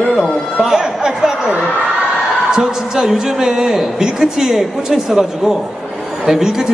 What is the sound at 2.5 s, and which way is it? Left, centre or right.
A woman's voice, centre.